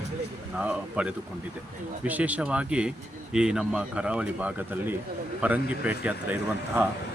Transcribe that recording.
ನಾವು ಪಡೆದುಕೊಂಡಿದೆ. ವಿಶೇಷವಾಗಿ ಈ ನಮ್ಮ ಕರಾವಳಿ ಭಾಗದಲ್ಲಿ ಫರಂಗಿಪೇಟೆ ಹತ್ರ ಇರುವಂತಹ.